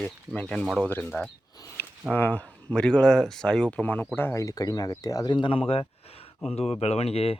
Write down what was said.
Maintain ಮಾಡೋದರಿಂದ ಮರಿಗಳ ಸಾಯುವ ಪ್ರಮಾಣ ಕೂಡ ಇಲ್ಲಿ ಕಡಿಮೆ ಆಗುತ್ತೆ. ಅದರಿಂದ ನಮಗೆ ಒಂದು ಬೆಳವಣಿಗೆ.